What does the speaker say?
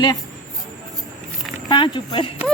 લે, 5 ઉપર.